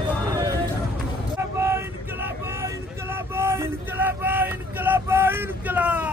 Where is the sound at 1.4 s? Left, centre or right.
Centre.